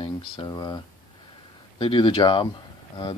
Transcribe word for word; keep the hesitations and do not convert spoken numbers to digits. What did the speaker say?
So uh, they do the job. Uh,